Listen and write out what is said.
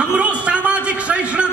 हाम्रो सामाजिक सहिष्णुता।